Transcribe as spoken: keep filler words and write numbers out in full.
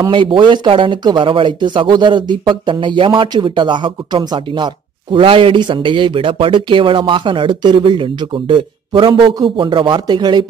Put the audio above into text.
தம்மை போயஸ் கார்டனுக்கு வரவழைத்து சகோதரர் தீபக் தன்னை ஏமாற்றி விட்டதாக குற்றம் சாட்டினார். குழாயடி சண்டையை விட படுகேவலமாக நடுத்தெருவில் நின்று கொண்டு புறம்போக்கு போன்ற வார்த்தைகளை.